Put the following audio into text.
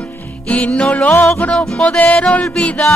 Y no logro poder olvidar.